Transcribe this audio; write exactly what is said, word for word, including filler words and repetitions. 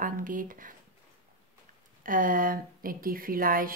angeht, äh, die vielleicht